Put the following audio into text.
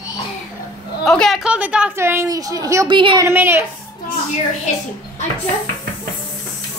Okay, I called the doctor, Amy. He'll be here in a minute. You hear hissing. I just.